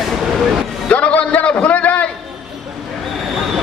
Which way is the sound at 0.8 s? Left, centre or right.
Left.